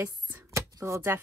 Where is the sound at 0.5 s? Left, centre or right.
Right.